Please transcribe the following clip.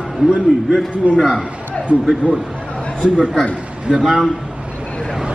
Nguyên Ủy viên Trung ương Đảng, Chủ tịch Hội Sinh vật cảnh Việt Nam.